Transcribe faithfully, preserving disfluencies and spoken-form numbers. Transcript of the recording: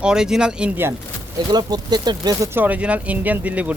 Original Indian, এগুলো প্রত্যেকটা dress হচ্ছে অরিজিনাল ইন্ডিয়ান দিল্লি।